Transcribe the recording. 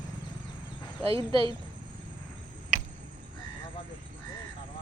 అయిద్ది అయిద్ది.